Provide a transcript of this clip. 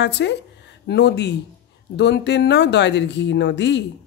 আছে? নদী, দন্তের ন দয় দীর্ঘি নদী।